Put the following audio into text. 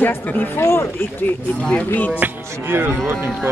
Just before it will reach. Gear is working.